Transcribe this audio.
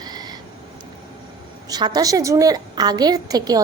27শে জুনের আগের থেকে।